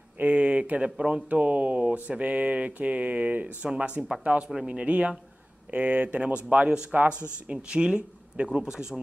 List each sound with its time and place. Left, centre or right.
0.2 s speech: right